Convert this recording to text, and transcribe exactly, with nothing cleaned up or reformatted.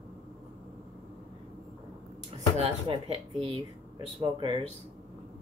So that's my pet peeve for smokers.